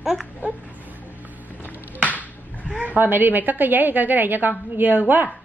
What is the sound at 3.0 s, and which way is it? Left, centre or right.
A woman's voice, right.